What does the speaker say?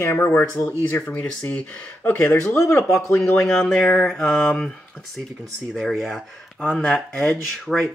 Camera where it's a little easier for me to see. Okay, there's a little bit of buckling going on there. Let's see if you can see there, yeah. On that edge right